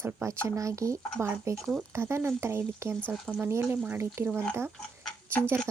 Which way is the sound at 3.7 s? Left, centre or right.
Right.